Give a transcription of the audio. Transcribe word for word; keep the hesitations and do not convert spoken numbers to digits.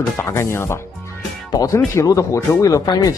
个啥概念了吧？宝成铁路的火车为了翻越。